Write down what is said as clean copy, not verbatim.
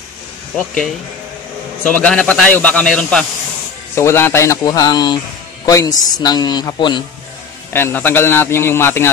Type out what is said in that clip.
Okay. So maghahanap pa tayo, baka meron pa. So wala na tayo nakuhang coins ng Hapon. And natanggal na natin yung matting.